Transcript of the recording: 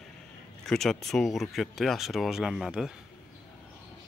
Ko'chat sovuq urib ketdi, yaxshi rivojlanmadi.